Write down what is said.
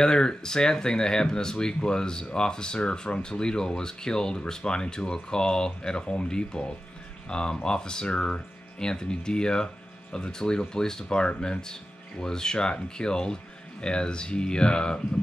Other sad thing that happened this week was officer from Toledo was killed responding to a call at a Home Depot. Officer Anthony Dia of the Toledo Police Department was shot and killed as he